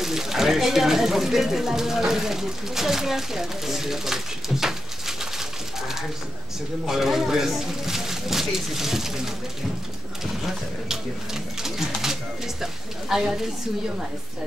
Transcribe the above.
A ver, Ella así de ese lado va a haber galletitas. Muchas gracias. Hola, buenos días. Sí. Listo. Agarre el suyo, maestra.